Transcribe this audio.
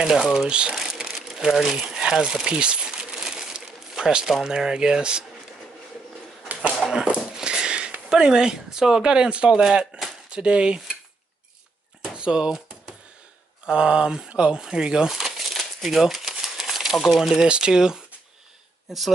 Hose. It already has the piece pressed on there, I guess. I don't know. But anyway, so I got to install that today. So, oh, here you go. Here you go. I'll go into this too.